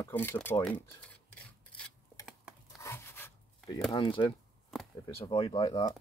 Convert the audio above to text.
Come to point, get your hands in, if it's a void like that.